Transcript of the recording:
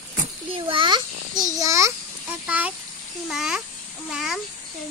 2, 3, 4, 5, 6.